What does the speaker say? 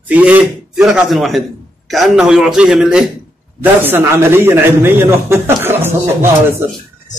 في إيه؟ في ركعة واحدة، كأنه يعطيهم الايه؟ درسا عمليا علميا وهو يقرأ صلى الله عليه وسلم.